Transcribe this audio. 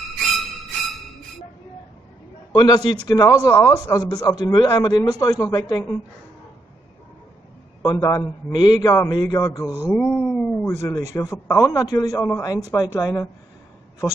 Und das sieht genauso aus, also bis auf den Mülleimer, den müsst ihr euch noch wegdenken. Und dann mega, mega gruselig. Wir bauen natürlich auch noch ein, zwei kleine